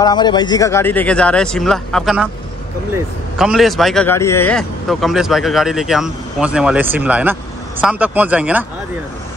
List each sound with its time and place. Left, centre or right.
0.0 s a man's voice: centre